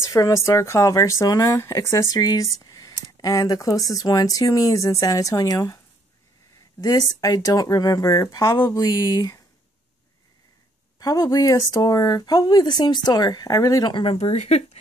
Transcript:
From a store called Varsona Accessories, and the closest one to me is in San Antonio. This I don't remember. Probably a store, probably the same store. I really don't remember.